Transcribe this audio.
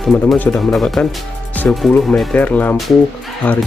Teman-teman sudah mendapatkan 10 meter lampu.